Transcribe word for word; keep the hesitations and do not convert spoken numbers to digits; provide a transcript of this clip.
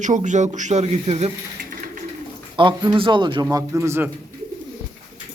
Çok güzel kuşlar getirdim. Aklınızı alacağım, aklınızı.